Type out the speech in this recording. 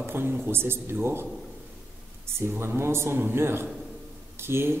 Prendre une grossesse dehors, c'est vraiment son honneur qui est.